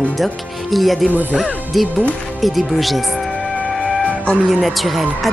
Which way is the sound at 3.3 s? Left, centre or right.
Left.